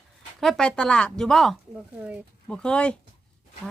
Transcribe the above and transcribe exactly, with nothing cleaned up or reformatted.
เคยไปตลาดอยู่บ่ บ่เคย บ่เคย